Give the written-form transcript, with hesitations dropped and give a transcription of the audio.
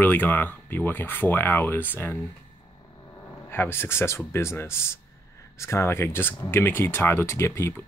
Really gonna be working 4 hours and have a successful business. It's kind of like a just gimmicky title to get people.